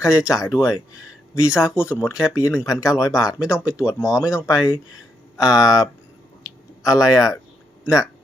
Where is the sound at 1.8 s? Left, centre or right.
Left.